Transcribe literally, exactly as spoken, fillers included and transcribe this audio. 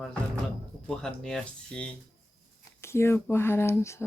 তোমার জন্য উপহার নিয়ে আসছি। কি উপহার আনছো?